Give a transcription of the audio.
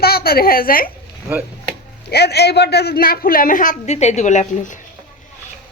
তাড়াতাড়ি হয়ে যায়। এই বড়টা যদি না ফুলে আমি হাত দিতেই দিব আপনাকে।